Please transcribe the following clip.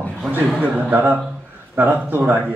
언제 이렇게 나락도락이.